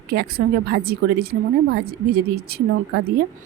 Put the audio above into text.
একসঙ্গে ভাজি করে দিয়েছিলাম, মানে ভেজে দিচ্ছি লঙ্কা দিয়ে।